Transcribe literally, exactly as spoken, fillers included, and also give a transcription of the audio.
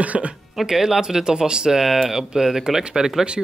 Oké, laten we dit alvast uh, op de collectie, bij de collectie.